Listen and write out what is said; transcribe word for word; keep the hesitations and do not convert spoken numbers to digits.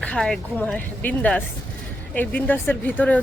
খায়, ঘুমায়, বিন্দাস। এই বিন্দাসের ভিতরেও।